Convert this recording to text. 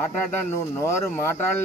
మాట్లాడడా నువ్వు నోరు మాట్లాడ.